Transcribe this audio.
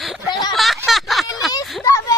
Release the